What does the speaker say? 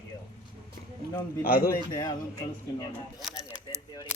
ಇನ್ನೊಂದು ಬಿಲ್ ಐತೆ, ಅದೊಂದು ಕಳಿಸ್ತೀನಿ ನೋಡಿ.